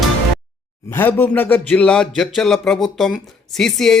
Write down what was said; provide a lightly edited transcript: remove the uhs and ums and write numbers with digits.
మహబూబ్ నగర్ జిల్లా జడ్చర్ల ప్రభుత్వం సిసిఐ.